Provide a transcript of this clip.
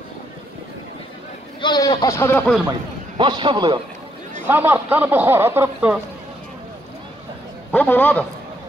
Yo'q, Qashqadaryo qo'yilmaydi. Boshqa viloyat. Samarqand, Buxoro turibdi. Bu bo'ladi.